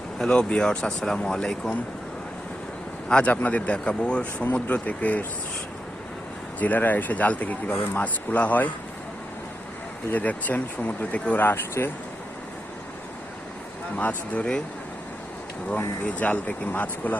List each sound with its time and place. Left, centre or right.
0.2 s speech: centre
3.1 s speech: centre
6.6 s speech: left
10.1 s speech: left
13.9 s speech: left
16.0 s speech: left